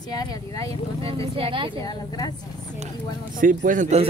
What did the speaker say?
Sea realidad, y entonces él decía que le da las gracias. Igual nosotros. Sí, pues entonces.